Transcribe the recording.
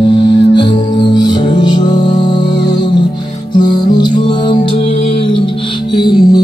And the vision that was planted in